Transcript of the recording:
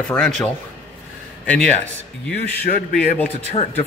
Differential. And yes, you should be able to turn.